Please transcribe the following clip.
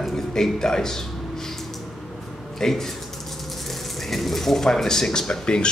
With 8 dice. 8. They hit with a 4, 5, and a 6, but being